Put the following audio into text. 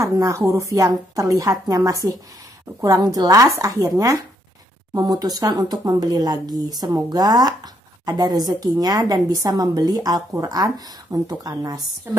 Karena huruf yang terlihatnya masih kurang jelas, akhirnya memutuskan untuk membeli lagi. Semoga ada rezekinya dan bisa membeli Al-Quran untuk Anas.